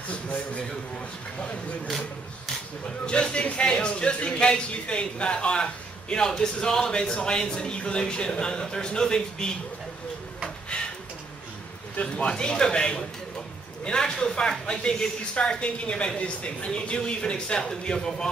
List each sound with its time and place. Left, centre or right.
0.1 s a man's voice: left
3.1 s a man's voice: left
12.3 s a man's voice: left